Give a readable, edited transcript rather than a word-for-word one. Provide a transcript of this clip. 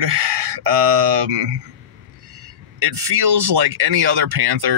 It feels like any other Panther.